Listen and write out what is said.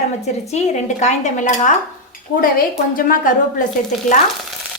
ஆரம்பிச்சிருச்சு. 2 காய்ந்த மிளகாய், கூடவே கொஞ்சமாக கருவேப்பிலை சேர்த்துக்கலாம்.